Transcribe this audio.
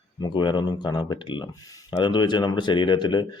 നമുക്ക് വേറെ ഒന്നും കാണാൻ പറ്റില്ല. അതെന്ത് വെച്ചാൽ നമ്മുടെ ശരീരത്തിൽ.